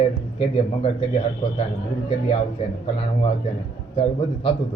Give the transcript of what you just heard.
કેદી મંગળ કેદી હરખો થાય ને ગુરુ કેદી આવશે ને ફલાણું આવશે ને, તો બધું થતું હતું.